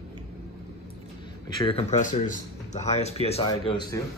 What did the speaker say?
Make sure your compressor is the highest PSI it goes to.